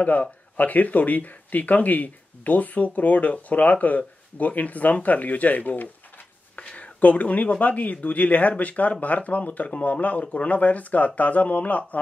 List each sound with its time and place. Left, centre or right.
0.0 s speech: left
6.6 s speech: left